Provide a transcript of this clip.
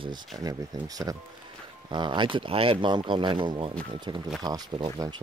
And everything. So I had Mom call 911 and took him to the hospital eventually.